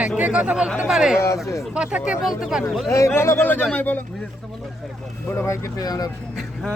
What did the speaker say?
কে কথা বলতে পারে? কথা কে বলতে পারে? বলো বলো জামাই বলো। বড় ভাইকে পেয়ে আমরা।